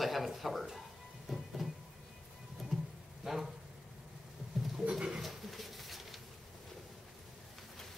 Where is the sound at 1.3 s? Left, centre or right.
Centre.